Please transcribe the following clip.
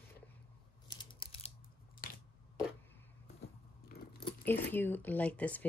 If you like this video,